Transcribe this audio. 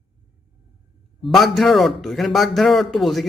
বাগধারার অর্থ, এখানে বাগধারার অর্থ বলছে।